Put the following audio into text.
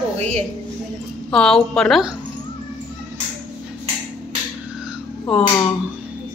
हो गई है। हाँ ऊपर ना। हाँ।